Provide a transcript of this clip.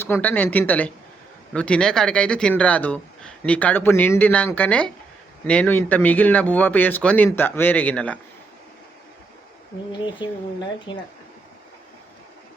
చేసుకుంటా, నేను తింటలే. నువ్వు తినే కాడికైతే తినరాదు. నీ కడుపు నిండినాకనే నేను ఇంత మిగిలిన బువ్వ వేసుకొని తింటా వేరే గిన్నెల. మిగిలేసి ఉండదు, తిన.